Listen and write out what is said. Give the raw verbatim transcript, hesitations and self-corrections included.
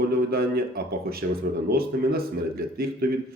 Споглядання, а пахощами смертоносними на смерть для тих, хто від.